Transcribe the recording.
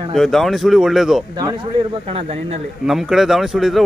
ಇವಾಗ ದಾವಣಿ ಸುಳಿ ಒಳ್ಳೇದು. ದಾವಣಿ ಸುಳಿ ಇರ್ಬೇಕಣ್ಣ ದನಿನಲ್ಲಿ. ನಮ್ಮ ಕಡೆ ದಾವಣಿ ಸುಳಿ ಇದ್ರೆ.